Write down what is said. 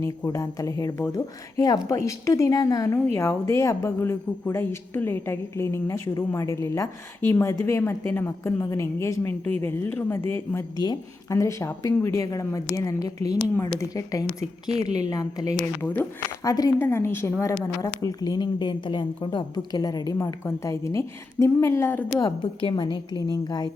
ಕೂಡ ಅಂತಲೇ ಹೇಳ್ಬೋದು. ಈ ಹಬ್ಬ ಇಷ್ಟು ದಿನ ನಾನು ಯಾವುದೇ ಹಬ್ಬಗಳಿಗೂ ಕೂಡ ಇಷ್ಟು ಲೇಟಾಗಿ ಕ್ಲೀನಿಂಗ್ನ ಶುರು ಮಾಡಿರಲಿಲ್ಲ. ಈ ಮದುವೆ ಮತ್ತು ನಮ್ಮ ಅಕ್ಕನ ಮಗನ ಎಂಗೇಜ್ಮೆಂಟು ಇವೆಲ್ಲರ ಮದುವೆ ಮಧ್ಯೆ, ಅಂದರೆ ಶಾಪಿಂಗ್ ವಿಡಿಯೋಗಳ ಮಧ್ಯೆ ನನಗೆ ಕ್ಲೀನಿಂಗ್ ಮಾಡೋದಕ್ಕೆ ಟೈಮ್ ಸಿಕ್ಕೇ ಇರಲಿಲ್ಲ ಅಂತಲೇ ಹೇಳ್ಬೋದು. ಅದರಿಂದ ನಾನು ಈ ಶನಿವಾರ ಭಾನುವಾರ full cleaning day ಅಂತಲೇ ಅಂದ್ಕೊಂಡು ಹಬ್ಬಕ್ಕೆಲ್ಲ ರೆಡಿ ಮಾಡ್ಕೊತಾ ಇದ್ದೀನಿ. ನಿಮ್ಮೆಲ್ಲರದ್ದು ಹಬ್ಬಕ್ಕೆ ಮನೆ ಕ್ಲೀನಿಂಗ್ ಆಯಿತಾ?